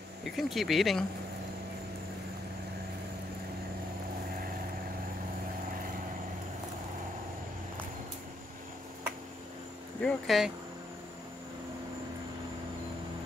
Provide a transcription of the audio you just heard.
You can keep eating. You're okay.